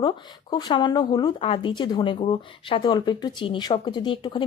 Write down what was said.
খুব সামান্য হলুদ আর দিয়েছি ধনে গুঁড়ো, সাথে অল্প একটু চিনি, সব কিছু দিয়ে একটুখানি।